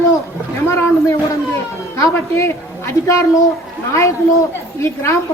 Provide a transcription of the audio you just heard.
Memorandum ఇవ్వడం కాబట్టి అధికారులు, నాయకులు ఈ గ్రామ.